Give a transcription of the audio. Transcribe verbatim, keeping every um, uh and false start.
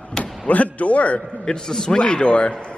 What a door! It's the swingy door.